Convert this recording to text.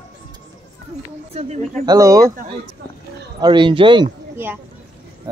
Hello. Are you enjoying? Yeah.